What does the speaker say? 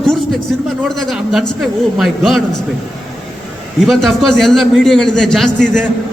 ಕೂರಿಸ್ಬೇಕು. Cinema ನೋಡಿದಾಗ ಹಂಗೆ ಅನ್ಸ್ಬೇಕು, "ಓ ಮೈ god" ಅನ್ಸ್ಬೇಕು. ಇವತ್ತು ಅಫ್ಕೋರ್ಸ್ ಎಲ್ಲ ಮೀಡಿಯಾಗಳಿದೆ, ಜಾಸ್ತಿ ಇದೆ.